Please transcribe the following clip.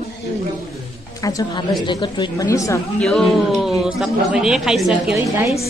आज fathers deco treat पनि सक्यो, सबैले खाइसक्यो है गाइस।